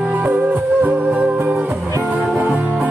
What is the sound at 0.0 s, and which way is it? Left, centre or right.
Music, right.